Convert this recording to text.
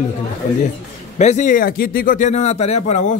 Lo que le escondí. Bessy, aquí Tico tiene una tarea para vos.